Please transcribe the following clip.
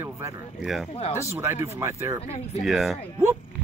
Veteran. Yeah. This is what I do for my therapy. Yeah. Whoop.